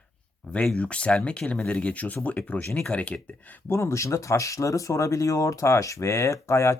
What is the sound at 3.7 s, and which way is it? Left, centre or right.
Speech, left.